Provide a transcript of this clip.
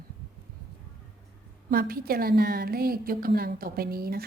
มาพิจารณาเลขยกกำลังต่อไปนี้นะคะ